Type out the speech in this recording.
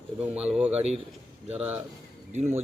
এবং মালবাহ গাড়ির যারা দিন।